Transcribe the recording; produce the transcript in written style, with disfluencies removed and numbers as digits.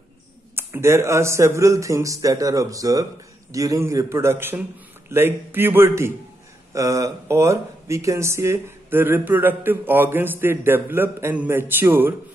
There are several things that are observed during reproduction, like puberty, or we can say the reproductive organs, they develop and mature.